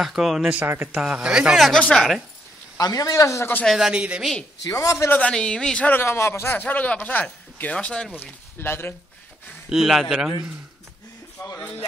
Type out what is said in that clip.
Con esa que está. Te voy a decir una cosa. ¿Eh? A mí no me digas esa cosa de Dani y de mí. Si vamos a hacerlo Dani y mí, ¿sabes lo que vamos a pasar? ¿Sabes lo que va a pasar? Que me vas a dar el móvil. Ladrón. Ladrón.